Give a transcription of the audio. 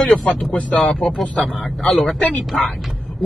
Io gli ho fatto questa proposta a Marta. Allora, te mi paghi.